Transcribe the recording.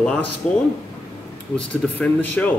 Last spawn was to defend the shell.